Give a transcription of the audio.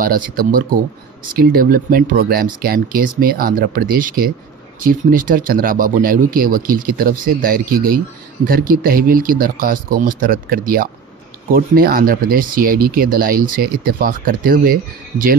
12 सितंबर को skill development programme scam case में आंध्र प्रदेश के चीफ मिनिस्टर चंद्रबाबू नायडू के वकील की तरफ से दायर की गई घर की तहवील की दरख्वास्त को मुस्तरद कर दिया। कोर्ट ने आंध्र प्रदेश सीआईडी के दलाइल से इत्तेफाक करते हुए जेल।